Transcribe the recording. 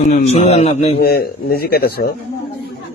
শুনলেন না আপনি? তুমি নিজে কেটেছো?